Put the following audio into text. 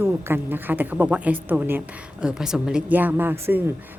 ดูกันนะคะ แต่เขาบอกว่าเอสโตเนี่ยผสมเมล็ดยากมาก ซึ่ง